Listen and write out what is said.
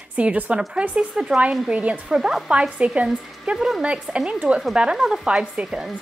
So you just want to process the dry ingredients for about 5 seconds, give it a mix, and then do it for about another 5 seconds.